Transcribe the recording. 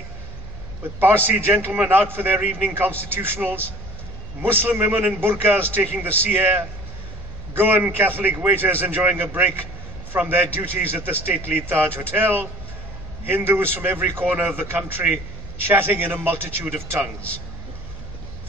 With Parsi gentlemen out for their evening constitutionals, Muslim women in burqas taking the sea air, Goan Catholic waiters enjoying a break from their duties at the stately Taj Hotel, Hindus from every corner of the country chatting in a multitude of tongues.